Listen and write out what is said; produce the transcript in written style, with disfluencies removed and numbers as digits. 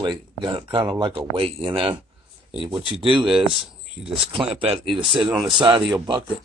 Got kind of like a weight, you know. And what you do is you just clamp that, you just set it on the side of your bucket.